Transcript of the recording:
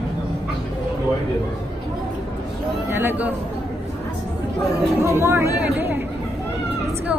Yalla, go. Go more here, there. Let's go.